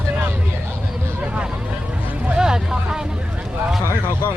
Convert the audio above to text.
เออเขาให้นะ ขอให้เขากล้อง